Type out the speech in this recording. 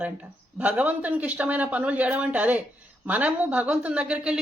భగవంతునికి ఇష్టమైన పనులు చేయడం అంటే అదే. మనము భగవంతుని దగ్గరికి వెళ్ళి.